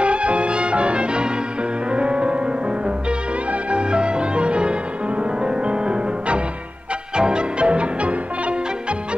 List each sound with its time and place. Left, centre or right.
0.0 s music: right
3.7 s music: right